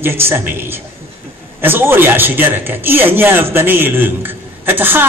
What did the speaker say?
Egy személy. Ez óriási, gyerekek. Ilyen nyelvben élünk. Hát.